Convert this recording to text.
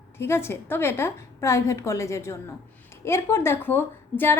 ঠিক আছে? তবে এটা প্রাইভেট কলেজের জন্য। এরপর দেখো, যারা